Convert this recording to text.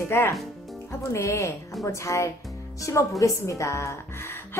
제가 화분에 한번 잘 심어 보겠습니다.